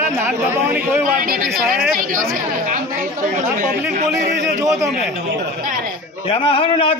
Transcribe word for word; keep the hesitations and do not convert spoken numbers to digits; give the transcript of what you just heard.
નાક દબાવવાની કોઈ વાત નથી સાહેબ. આ પબ્લિક બોલી રહી છે, જુઓ તમે. એમાં હાનું નાક.